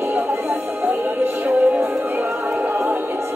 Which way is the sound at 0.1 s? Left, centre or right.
Right.